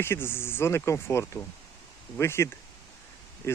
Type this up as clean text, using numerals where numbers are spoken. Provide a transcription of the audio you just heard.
Вихід з зони комфорту, вихід.